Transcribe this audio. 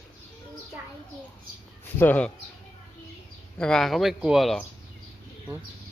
ดีใจดิ แม่พาเขาไม่กลัวเหรอ?